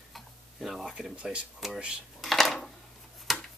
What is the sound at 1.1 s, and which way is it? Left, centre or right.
Speech, right.